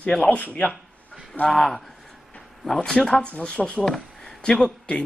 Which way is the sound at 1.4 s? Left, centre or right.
Centre.